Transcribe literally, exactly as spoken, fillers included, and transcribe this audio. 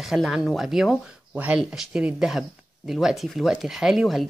اتخلى عنه وابيعه، وهل اشتري الذهب دلوقتي في الوقت الحالي، وهل.